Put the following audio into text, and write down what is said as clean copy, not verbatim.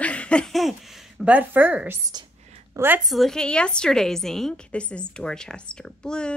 But first, let's look at yesterday's ink. This is Dorchester Blue.